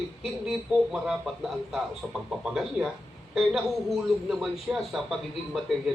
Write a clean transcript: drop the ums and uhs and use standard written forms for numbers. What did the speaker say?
Hindi po marapat na ang tao sa pagpapagal niya, eh nahuhulog naman siya sa pagiging material.